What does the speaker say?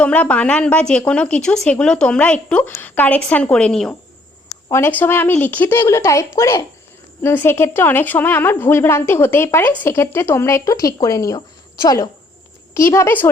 তোমরা বানান বা যে কোনো কিছু, সেগুলো তোমরা একটু কারেকশান করে নিও। অনেক সময় আমি লিখি তো এগুলো টাইপ করে, সেক্ষেত্রে অনেক সময় আমার ভুল ভ্রান্তি হতেই পারে, সেক্ষেত্রে তোমরা একটু ঠিক করে নিও। চলো, কীভাবে।